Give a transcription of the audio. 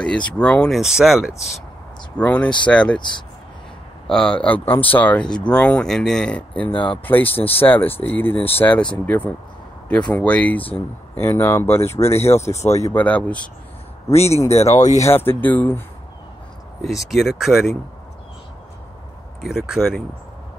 It's grown in salads. It's grown in salads. I'm sorry, it's grown and then placed in salads. They eat it in salads in different ways, but it's really healthy for you. But I was reading that all you have to do is get a cutting.